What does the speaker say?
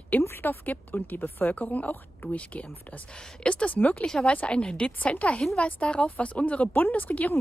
Impfstoff gibt und die Bevölkerung auch durchgeimpft ist. Ist das möglicherweise ein dezenter Hinweis darauf, was unsere Bundesregierung